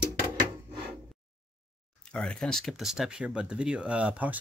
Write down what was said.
All right, I kind of skipped a step here, but the video power